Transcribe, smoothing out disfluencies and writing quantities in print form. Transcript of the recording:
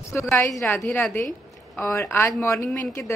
तो गाइस राधे राधे। और आज मॉर्निंग में इनके।